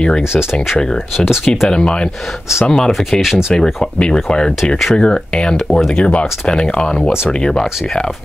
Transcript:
Your existing trigger. So just keep that in mind. Some modifications may be required to your trigger and or the gearbox depending on what sort of gearbox you have.